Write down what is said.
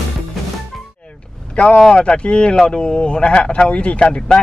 ก็จากที่เราดูนะฮะทางวิธีการติดตั้ง